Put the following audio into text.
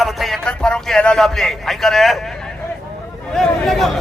फक्त एकच परवानगी घ्यायला आलो आपली. ऐका रे.